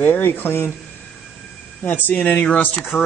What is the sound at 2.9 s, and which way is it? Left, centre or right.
Speech, left.